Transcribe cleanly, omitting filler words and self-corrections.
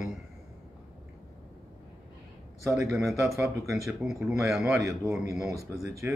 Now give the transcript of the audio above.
S-a reglementat faptul că începând cu luna ianuarie 2019,